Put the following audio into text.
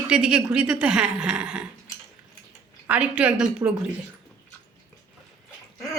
একটু এদিকে ঘুরিয়ে দে তো। হ্যাঁ হ্যাঁ হ্যাঁ, আর একটু একদম পুরো ঘুরিয়ে দে।